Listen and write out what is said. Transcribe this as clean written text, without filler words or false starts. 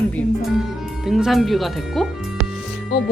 View. 등산 view가 됐고.